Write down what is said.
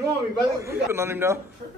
On me, brother. On him though.